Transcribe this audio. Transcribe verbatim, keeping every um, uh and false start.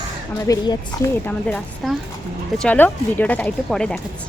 আমরা বেরিয়ে যাচ্ছি, এটা আমাদের রাস্তা। তো চলো, ভিডিওটা একটু পরে দেখাচ্ছি।